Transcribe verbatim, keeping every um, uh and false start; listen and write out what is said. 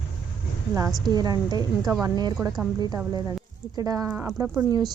Last year అంటే ఇంకా one year కూడా కంప్లీట్ అవ్వలేదండి. ఇక్కడ అప్పుడప్పుడు న్యూస్.